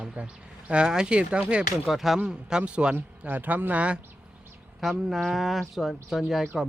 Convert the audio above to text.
มกั๋น อาชีพตางเพศเปิ้นก็ทำสวน ทำนา ทำนา ส่วนใหญ่ก็